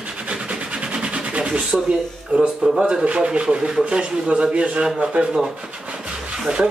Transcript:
Jak już sobie rozprowadzę dokładnie produkt, bo część mi go zabierze na pewno.